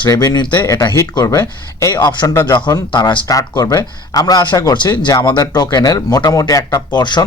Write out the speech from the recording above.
রেভিনিউতে এটা হিট করবে। এই অপশনটা যখন তারা স্টার্ট করবে, আমরা আশা করছি যে আমাদের টোকেনের মোটামুটি একটা পোর্শন।